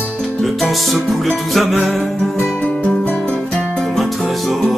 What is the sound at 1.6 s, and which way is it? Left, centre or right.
Music, centre.